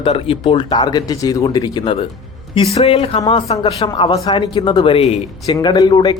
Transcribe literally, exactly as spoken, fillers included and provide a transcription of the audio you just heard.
ഇപ്പോൾ ടാർഗറ്റ് ചെയ്തുകൊണ്ടിരിക്കുന്നത്. Israel Hamas സംഘർഷം അവസാനിക്കുന്നത് വരെ ചെങ്കടലിലൂടെ.